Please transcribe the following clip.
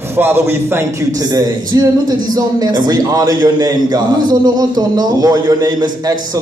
Father, we thank you today. Dieu, nous te disons And we merci. Honor your name, God. Nous honorons ton nom. Lord, your name is excellent.